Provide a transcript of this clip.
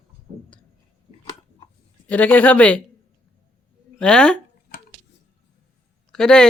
এটা কে খাবে? হ্যাঁ, কে রে?